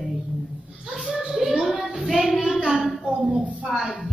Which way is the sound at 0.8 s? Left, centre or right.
Centre.